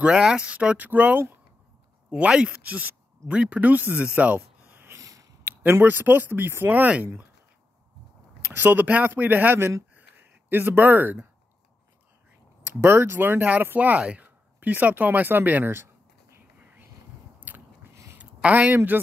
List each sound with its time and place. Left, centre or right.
0.0 s speech: centre
8.5 s speech: right
9.9 s a sound: right
10.7 s speech: right
12.8 s speech: right
16.5 s whispering: right
17.5 s biting: right
18.1 s a sound: right